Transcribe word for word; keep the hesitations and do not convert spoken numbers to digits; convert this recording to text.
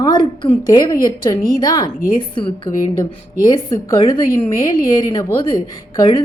யாருக்கும் தேவையற்ற நீதான் இயேசுவுக்கு வேண்டும். இயேசு கழுதையின் மேல் ஏறின போது கழு.